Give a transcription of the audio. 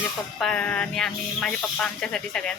माझे पप्पा आणि आम्ही, माझे पप्पा आमच्यासाठी सगळ्यांसाठी.